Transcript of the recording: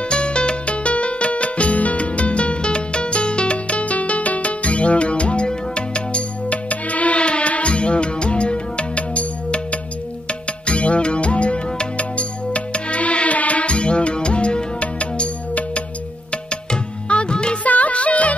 ಅಗ್ನಿ ಸಾಕ್ಷಿ.